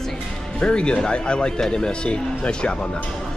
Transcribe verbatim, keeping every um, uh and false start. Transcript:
Very good. I, I like that M S C. Nice job on that.